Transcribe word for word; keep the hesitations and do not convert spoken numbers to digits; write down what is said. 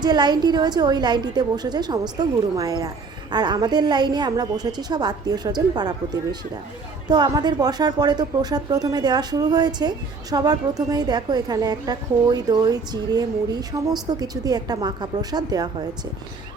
যে লাইনটি রয়েছে ওই লাইনটিতে বসেছে সমস্ত গুরুমায়েরা, আর আমাদের লাইনে আমরা বসেছি সব আত্মীয় স্বজন, পাড়া প্রতিবেশীরা। তো আমাদের বসার পরে তো প্রসাদ প্রথমে দেওয়া শুরু হয়েছে। সবার প্রথমেই দেখো এখানে একটা খই, দই, চিড়ে, মুড়ি সমস্ত কিছু দিয়ে একটা মাখা প্রসাদ দেওয়া হয়েছে।